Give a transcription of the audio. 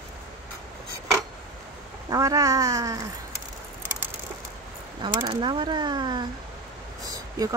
나와라. 나와라, 나와라. 얘가.